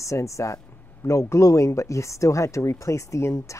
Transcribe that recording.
Sense that no gluing, but you still had to replace the entire